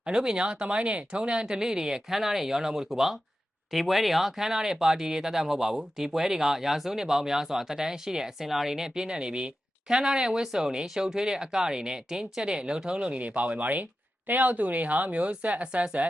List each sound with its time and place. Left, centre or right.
0.0 s speech: centre
9.0 s speech: right
13.1 s speech: right